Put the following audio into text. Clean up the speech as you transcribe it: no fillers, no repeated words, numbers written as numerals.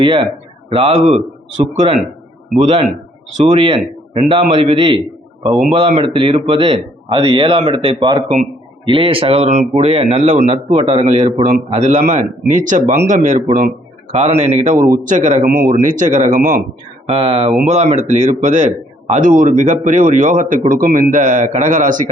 ராகு, சுக்கிரன், புதன், சூரியன் ரெண்டாம் அதிபதி ஒன்பதாம் இடத்தில் இருப்பது அது ஏழாம் இடத்தை பார்க்கும். இளைய சகோதரன் கூடிய நல்ல ஒரு நட்பு வட்டாரங்கள் ஏற்படும். அது இல்லாமல் நீச்ச பங்கம் ஏற்படும். காரணம் என்ன கேட்டால், ஒரு உச்ச கிரகமும் ஒரு நீச்ச கிரகமும் ஒன்பதாம் இடத்தில் இருப்பது அது ஒரு மிகப்பெரிய ஒரு யோகத்தை கொடுக்கும் இந்த கடகராசி.